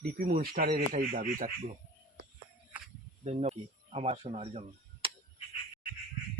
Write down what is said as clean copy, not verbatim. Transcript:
DP মুনস্টারের এটাই দাবি থাকলো। ধন্যবাদ আমার শোনার জন্য।